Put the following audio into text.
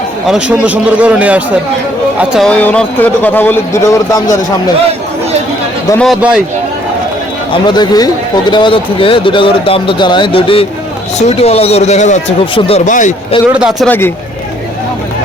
অনেক সুন্দর সুন্দর গরু নিয়ে আসছেন। আচ্ছা, ওই ওনার থেকে একটু কথা বলি, দুটো গরুর দাম জানি সামনে। ধন্যবাদ ভাই। আমরা দেখি ফকিরা বাজার থেকে দুটা গরুর দাম তো জানাই। দুটি সুইটওয়ালা গরু দেখা যাচ্ছে, খুব সুন্দর। ভাই, এই গরুটা যাচ্ছে নাকি?